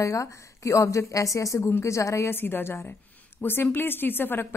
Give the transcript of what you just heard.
कि ऑब्जेक्ट ऐसे ऐसे घूम के जा रहा है या सीधा जा रहा है। वो सिंपली इस चीज से फर्क।